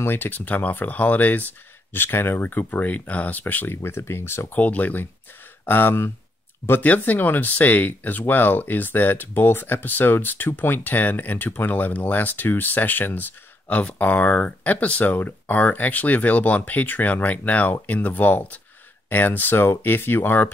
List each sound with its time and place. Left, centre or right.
0.0 s speech: left
3.7 s speech: left
4.6 s speech: left
6.8 s speech: left